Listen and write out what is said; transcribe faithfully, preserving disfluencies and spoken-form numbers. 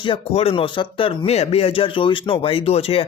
ખોળનો સત્તર મે બે હજાર ચોવીસનો વાયદો છે.